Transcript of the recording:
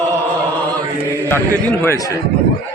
4টে দিন হয়েছে।